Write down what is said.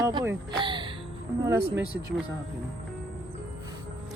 Ako eh. Ano last message mo sa akin?